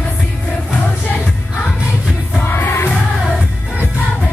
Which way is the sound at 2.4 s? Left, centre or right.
Left.